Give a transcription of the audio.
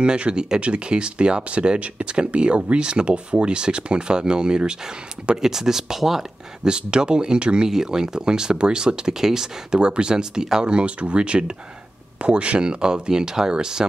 Measure the edge of the case to the opposite edge, it's going to be a reasonable 46.5 millimeters, but it's this plot, this double intermediate link that links the bracelet to the case that represents the outermost rigid portion of the entire assembly.